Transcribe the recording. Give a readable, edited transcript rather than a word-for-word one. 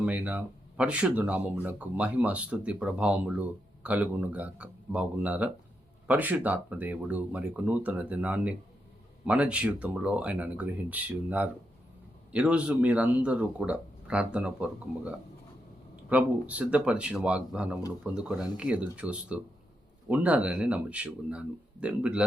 మైన పరిశుద్ధ నామమునకు మహిమ, స్తుతి, ప్రభావములు కలుగునుగాక. బాగున్నారా? పరిశుద్ధాత్మదేవుడు మరి ఒక నూతన దినాన్ని మన జీవితంలో ఆయన అనుగ్రహించి ఉన్నారు. ఈరోజు మీరందరూ కూడా ప్రార్థన పూర్వకముగా ప్రభు సిద్ధపరిచిన వాగ్దానమును పొందుకోవడానికి ఎదురు చూస్తూ ఉన్నారని నమ్ముచు ఉన్నాను. దేవుని బిడ్డలారా.